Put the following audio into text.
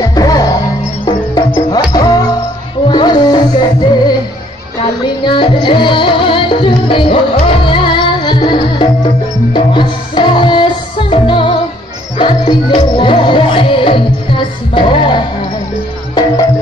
Watu gede kalingan endunge rupiah. Sesono atine wong sing kasmaran.